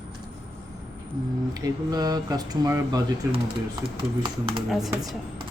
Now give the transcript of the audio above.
এগুলা কাস্টমারের বাজেটের মধ্যে আছে, খুবই সুন্দর। আচ্ছা।